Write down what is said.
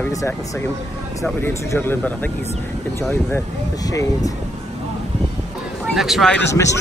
I can see him. He's not really into juggling, but I think he's enjoying the shade. Next ride is Miss.